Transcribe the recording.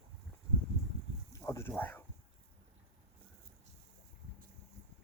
아주 좋아요.